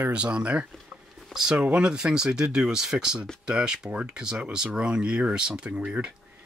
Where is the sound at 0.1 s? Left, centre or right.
Centre.